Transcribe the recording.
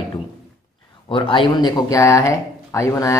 2। और I1 देखो क्या आया है, I1 आया।